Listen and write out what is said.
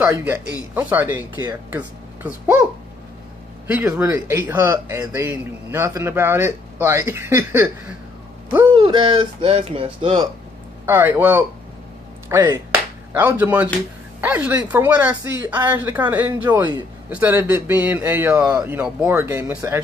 Sorry you got ate. I'm sorry they didn't care. Cause whoo! He just really ate her and they didn't do nothing about it. Like, whoo, that's messed up. Alright, well, hey, that was Jumanji. Actually, from what I see, I actually kind of enjoy it. Instead of it being a, you know, board game, it's